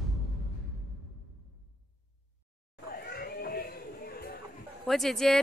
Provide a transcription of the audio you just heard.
我姐姐。